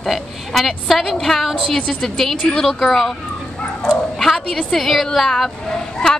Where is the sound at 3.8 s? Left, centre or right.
Centre.